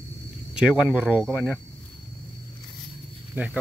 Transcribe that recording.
Chế One Pro các bạn nhé. Đây các.